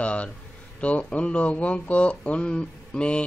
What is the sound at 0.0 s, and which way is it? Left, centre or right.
Speech, left.